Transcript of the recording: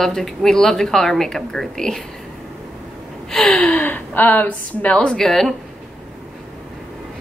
We love to call our makeup girthy. Smells good.